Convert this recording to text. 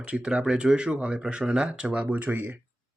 ચિત્ર આપણે જોઈશું. હવે પ્રશ્નોના જવાબો જોઈએ.